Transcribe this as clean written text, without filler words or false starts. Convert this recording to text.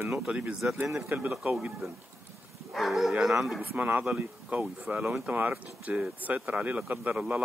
النقطة دي بالذات، لأن الكلب ده قوي جدا، يعني عنده جسمان عضلي قوي، فلو انت ما عرفتش تسيطر عليه لا قدر الله.